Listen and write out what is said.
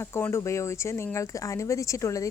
Account ഉപയോഗിച്ച് നിങ്ങൾക്ക് അനുവദിച്ചിട്ടുള്ളതിൽ.